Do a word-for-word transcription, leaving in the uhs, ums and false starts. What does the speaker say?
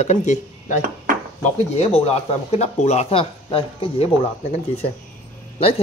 Các anh chị, đây một cái dĩa bù lợt và một cái nắp bù lợt ha. Đây cái dĩa bù lợt nha các anh chị xem. Lấy.